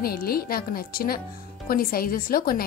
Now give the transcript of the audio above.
వెళ్ళి నాకు నచ్చిన కొన్ని సైజెస్లో కొన్ని.